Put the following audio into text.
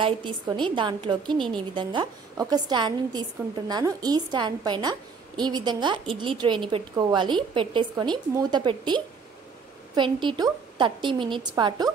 తీసుకొని దాంట్లోకి నేను ఈ విధంగా ఒక స్టాండ్ని తీసుకుంటున్నాను. ఈ స్టాండ్ పైన ఈ విధంగా ఇడ్లీ ట్రేని పెట్టుకోవాలి. పెట్టేసుకొని మూత పెట్టి 20 to 30 minutes పాటు.